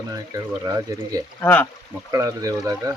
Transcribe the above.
ನಾಯಕ ಹೇಳುವ ರಾಜರಿಗೆ ಮಕ್ಕಳಾಗದೆ ಹೋದಾಗ.